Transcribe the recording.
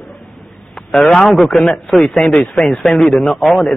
A round coconut. So he sent to his friend. His friend read the note. Oh,